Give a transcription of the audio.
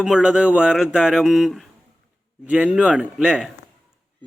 ഉള്ളത് വൈറൽ താരം ജന്നു ആണ് അല്ലേ?